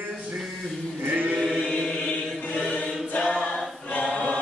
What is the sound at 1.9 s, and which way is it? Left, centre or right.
Choir, left.